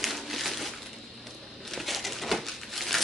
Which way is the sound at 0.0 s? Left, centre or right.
Centre.